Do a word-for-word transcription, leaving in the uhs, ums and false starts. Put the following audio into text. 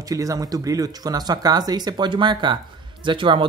Utiliza muito brilho, tipo na sua casa, aí você pode marcar. Desativar modo.